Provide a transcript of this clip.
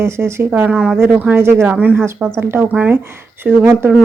এসেছি, কারণ আমাদের ওখানে যে গ্রামীণ হাসপাতালটা, ওখানে শুধুমাত্র।